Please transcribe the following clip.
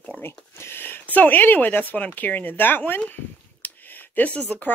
For me. So anyway, that's what I'm carrying in that one. This is the